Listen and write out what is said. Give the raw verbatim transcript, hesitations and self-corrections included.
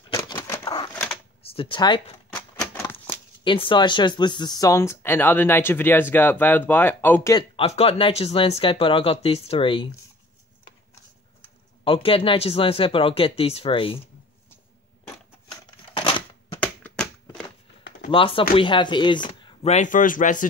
It's the tape. Inside shows lists of songs and other nature videos available by. I'll get, I've got Nature's Landscape, but I got these three. I'll get Nature's Landscape, but I'll get these three. Last up we have is Rainforest.